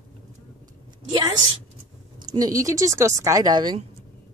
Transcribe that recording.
Yes. No, you could just go skydiving.